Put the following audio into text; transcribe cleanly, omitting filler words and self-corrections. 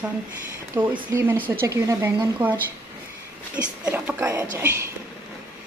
तो इसलिए मैंने सोचा कि ना बैंगन को आज इस तरह पकाया जाए।